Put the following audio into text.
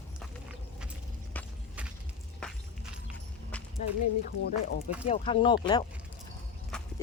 ได้แม่นิโคได้ออกไปเที่ยวข้างนอกแล้ว